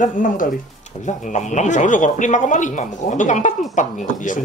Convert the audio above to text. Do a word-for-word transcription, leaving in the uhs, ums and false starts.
enam kali. Lah, enam enam selalu lima koma lima mungkin. Atau empat empat mungkin dia.